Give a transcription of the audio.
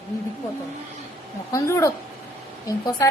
విడిపోతుంది. ముఖం చూడు ఇంకోసారి.